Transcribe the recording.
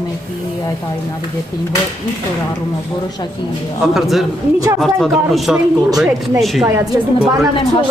Մեկի այդ արյունալի դեպքերին, որ ինչ որ առումով որոշակի Ախր ձեր միջազգային հարցադրումը շատ կառույցներին ինչ եք կոռեկտ չի։ ներկայացրել, դուք բանակցող։